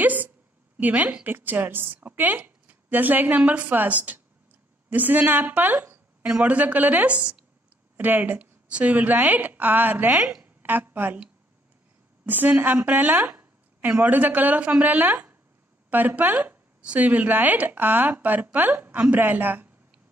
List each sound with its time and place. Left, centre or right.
0.0 s a woman's voice: right
6.2 s a woman's voice: centre
10.4 s a sound: right
12.3 s a woman's voice: right